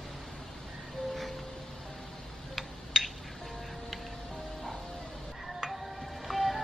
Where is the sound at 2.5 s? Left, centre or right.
Centre.